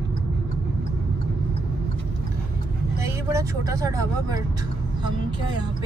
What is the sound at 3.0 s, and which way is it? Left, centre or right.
Speech, centre.